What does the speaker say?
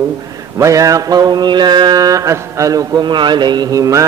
ويا قوم لا أسألكم عليه.